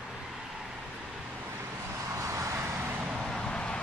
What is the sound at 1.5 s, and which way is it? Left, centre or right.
Vehicle, right.